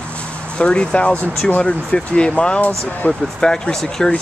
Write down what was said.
30,258 miles, equipped with factory security